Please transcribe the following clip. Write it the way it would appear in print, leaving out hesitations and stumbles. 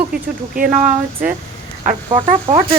কিছু ঢুকিয়ে নেওয়া হয়েছে। আর পটাপট।